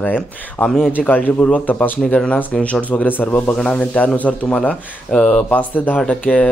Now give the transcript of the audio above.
आहे. आम्ही याची काळजीपूर्वक तपासणी करणार, स्क्रीनशॉट्स वगैरे सर्व बघणार आणि त्यानुसार तुम्हाला 5 ते 10%